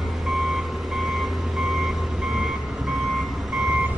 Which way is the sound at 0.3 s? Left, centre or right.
Centre.